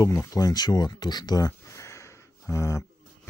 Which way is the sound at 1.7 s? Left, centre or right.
Left.